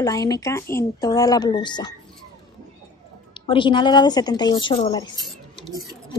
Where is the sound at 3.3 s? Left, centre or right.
Left.